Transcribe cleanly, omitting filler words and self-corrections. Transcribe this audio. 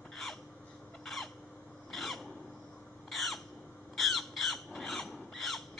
(no speech)